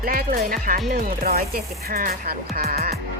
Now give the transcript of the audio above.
แรกเลยนะคะ 175 ค่ะลูกค้า